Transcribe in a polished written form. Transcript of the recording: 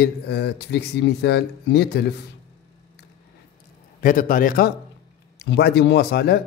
تفليكسي مثال 100,000 بهذه الطريقة. ومن بعد مواصلة.